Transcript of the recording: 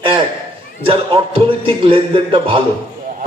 এক, যার অর্থনৈতিক লেনদেনটা ভালো।